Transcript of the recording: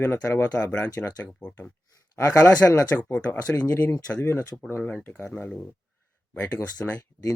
తర్వాత ఆ బ్రాంచ్ నచ్చకపోవటం, ఆ కళాశాల నచ్చకపోవటం, అసలు ఇంజనీరింగ్ చదివే నచ్చకపోవడం లాంటి కారణాలు బయటకు వస్తున్నాయి. దీంతో.